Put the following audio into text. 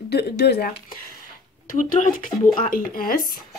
Deux R. تروحوا تكتبوا AIS.